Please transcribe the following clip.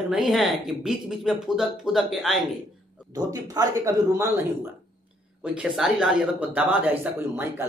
नहीं है कि बीच बीच में फुदक फुदक के आएंगे। धोती फाड़ के कभी रुमाल नहीं हुआ। कोई खेसारी लाल यादव को दबा दे ऐसा कोई माई का।